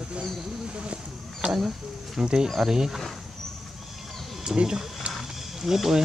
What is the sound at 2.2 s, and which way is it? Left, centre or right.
Speech, right.